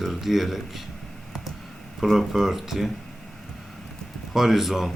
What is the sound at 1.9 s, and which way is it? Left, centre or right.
Speech, centre.